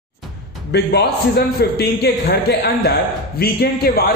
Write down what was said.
Big boss season 15 के घर के अंदर वीकेंड के वार।